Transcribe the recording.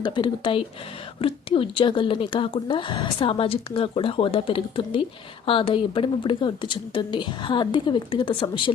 పెరుగుతాయి. వృత్తి ఉద్యోగాల్లోనే కాకుండా సామాజికంగా కూడా హోదా పెరుగుతుంది. ఆదాయం ఇబ్బడిముబ్బడిగా వృద్ధి చెందుతుంది. ఆర్థిక వ్యక్తిగత సమస్యలు.